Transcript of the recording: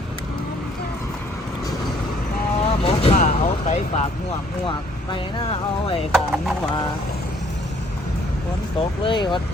อ๋อหมกป่าเอาไปฝากหวกหวกไปหน้าเอาไว้ข้างหัว ฝนตกเลยอด